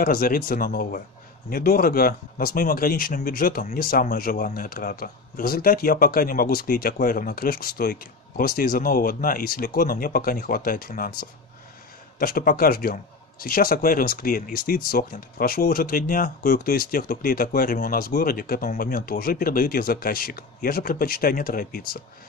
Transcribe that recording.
Разориться на новое. Недорого, но с моим ограниченным бюджетом не самая желанная трата. В результате я пока не могу склеить аквариум на крышку стойки. Просто из-за нового дна и силикона мне пока не хватает финансов. Так что пока ждем. Сейчас аквариум склеен и стоит сохнет. Прошло уже 3 дня, кое-кто из тех, кто клеит аквариумы у нас в городе, к этому моменту уже передают их заказчикам. Я же предпочитаю не торопиться.